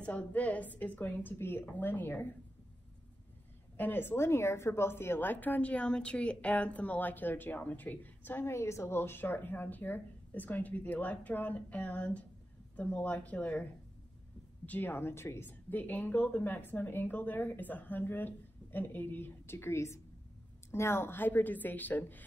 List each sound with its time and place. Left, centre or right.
0.0 s a woman's voice: centre
3.7 s a woman's voice: left
14.7 s a woman's voice: left